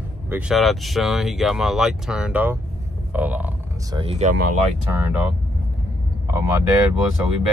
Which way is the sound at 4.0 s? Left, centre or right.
Right.